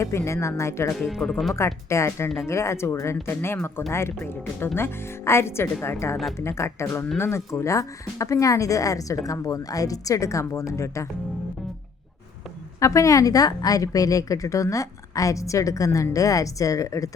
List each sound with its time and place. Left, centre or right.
0.0 s speech: left
0.9 s speech: centre
1.5 s speech: left
12.8 s a woman's voice: left